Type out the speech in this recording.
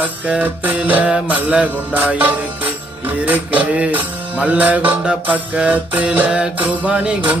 பக்கத்துல மல்லகுண்டா இருக்கு இருக்கு. மல்லகுண்ட பக்கத்துல குருபானி.